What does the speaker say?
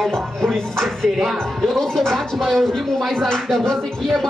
Calma, por isso cê serena. Ah, eu não sou Batman, eu rimo mais ainda. Você que é